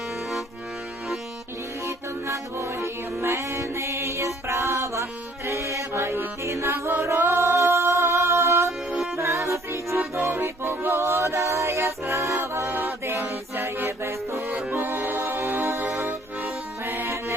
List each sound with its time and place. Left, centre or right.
2.2 s music: right
5.5 s mantra: right
7.2 s music: right
10.2 s music: right
12.6 s music: right
14.4 s music: right
16.0 s accordion: right